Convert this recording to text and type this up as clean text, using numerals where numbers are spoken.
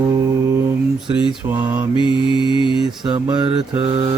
Om Shri Swami Samarth.